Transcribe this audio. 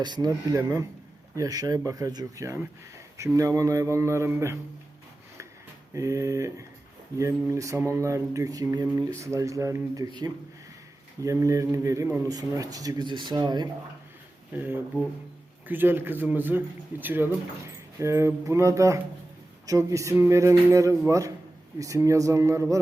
Aslında bilemem. Yaşaya bakacak yani. Şimdi aman hayvanların be yemli samanlarını dökeyim, yemli sılajlarını dökeyim. Yemlerini vereyim. Ondan sonra cici kızı sağayım. Bu güzel kızımızı içirelim. Buna da çok isim verenler var. İsim yazanlar var.